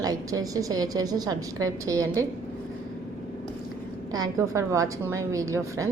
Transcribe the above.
Like చేసి, share చేసి, subscribe చేయండి. Thank you for watching my video, friends.